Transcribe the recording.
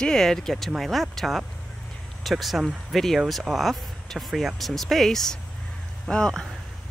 Did get to my laptop, took some videos off to free up some space. Well,